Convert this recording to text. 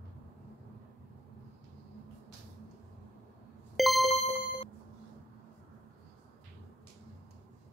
(no speech)